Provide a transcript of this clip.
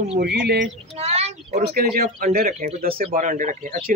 मुर्गी लें और उसके नीचे आप अंडे रखें, कोई 10 से 12 अंडे रखें, अच्छी।